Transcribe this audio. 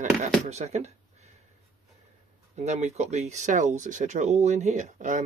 That for a second. And then we've got the cells, etc., all in here.